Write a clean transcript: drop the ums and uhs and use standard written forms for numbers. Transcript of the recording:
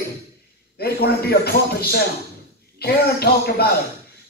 There's going to be a trumpet sound. Karen talked about it.